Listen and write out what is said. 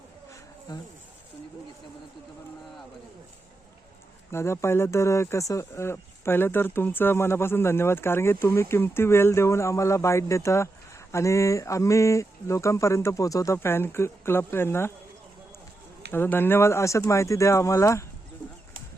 तुम्ही पण घेतल्याबद्दल तुझं पण आभार आहे. दादा, पहिलं तर तुमचं मनापासून धन्यवाद, कारण की तुम्ही किमती वेळ देऊन आम्हाला बाईट देता आणि आम्ही लोकांपर्यंत पोहोचवतो फॅन क्लब यांना. दादा, धन्यवाद. अशाच माहिती द्या आम्हाला.